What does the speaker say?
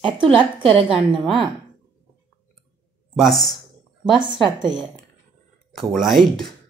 ඇතුළත් කරගන්නවා. Bus. Bus රථය. Collide.